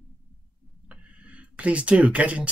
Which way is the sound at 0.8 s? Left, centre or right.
Right.